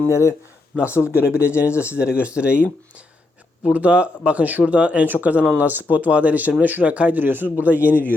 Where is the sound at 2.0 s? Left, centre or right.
Right.